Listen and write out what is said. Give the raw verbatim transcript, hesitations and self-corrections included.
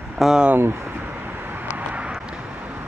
Um,